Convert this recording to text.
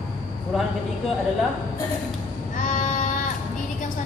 Suruhan ketiga adalah Dirikan.